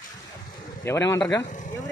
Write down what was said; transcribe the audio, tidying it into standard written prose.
ఎవరేమంటారుగా?